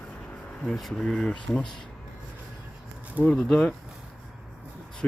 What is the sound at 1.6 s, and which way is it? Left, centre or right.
Speech, left.